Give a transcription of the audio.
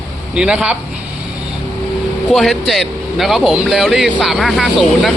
นี่นะครับ ขั้ว H7 นะครับผมเรลลี่3550นะ